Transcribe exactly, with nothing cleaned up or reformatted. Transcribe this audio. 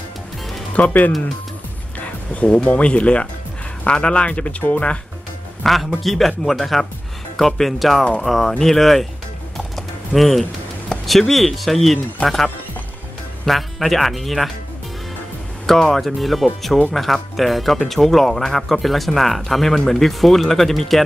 ก็เป็น โอ้โหมองไม่เห็นเลยอ่ะอ่าด้านล่างจะเป็นโช้คนะ อ่ะเมื่อกี้แบตหมดนะครับก็เป็นเจ้าเอ่อนี่เลย นี่ เชฟวี่ชายินนะครับ นะน่าจะอ่านอย่างนี้นะ ก็จะมีระบบโช้คนะครับแต่ก็เป็นโช้คหลอกนะครับก็เป็นลักษณะทำให้มันเหมือนบิ๊กฟุตแล้วก็จะมีแกน